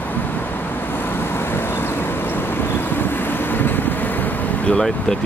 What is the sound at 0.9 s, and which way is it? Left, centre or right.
Vehicle, left.